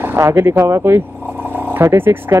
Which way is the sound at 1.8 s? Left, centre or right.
Right.